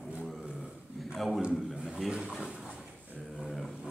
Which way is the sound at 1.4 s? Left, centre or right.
Centre.